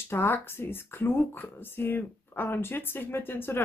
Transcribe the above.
Stark, sie ist klug, sie arrangiert sich mit den